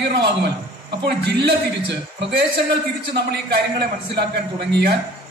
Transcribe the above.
സങ്കീർണമാകുമല്ലോ. അപ്പോൾ ജില്ല തിരിച്ച്, പ്രദേശങ്ങൾ തിരിച്ച് നമ്മൾ ഈ കാര്യങ്ങളെ മനസ്സിലാക്കാൻ തുടങ്ങിയാൽ.